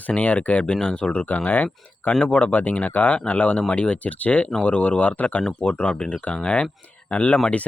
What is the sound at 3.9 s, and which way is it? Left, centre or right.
Speech, left.